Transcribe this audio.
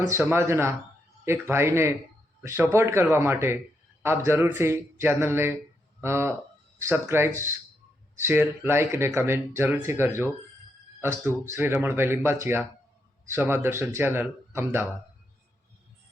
સમાજના એક ભાઈને સપોર્ટ કરવા માટે આપ જરૂરથી ચેનલને subscribe, share, like અને કમેન્ટ જરૂરથી કરજો. અસ્તુ. શ્રી રમણભાઈ લિંબાચિયા, સમાજ દર્શન ચેનલ, અમદાવાદ.